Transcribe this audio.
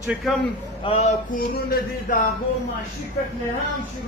چې کوم کورونه دي، د هغو معاشي قتل عام شروع.